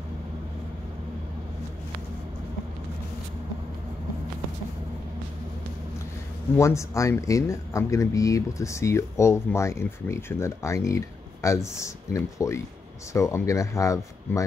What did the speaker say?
Once I'm in, I'm going to be able to see all of my information that I need as an employee. So I'm going to have my